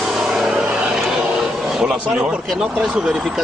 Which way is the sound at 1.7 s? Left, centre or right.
Centre.